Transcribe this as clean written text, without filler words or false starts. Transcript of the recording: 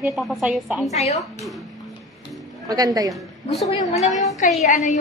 Kita ko sa'yo sa ano. Yung sa'yo? Maganda yun. Gusto ko yung, alam mo yung kay ano yung